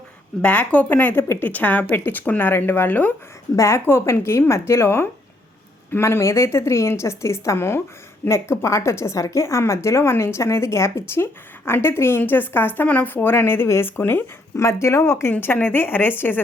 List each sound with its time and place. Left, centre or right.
0.4 s speech: left
3.5 s a woman's voice: left
3.8 s a woman's voice: left
14.0 s a woman's voice: left
14.5 s a woman's voice: left
15.3 s a woman's voice: left